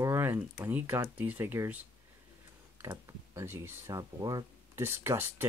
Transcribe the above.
And when he got these figures, when he saw Bora, disgusted.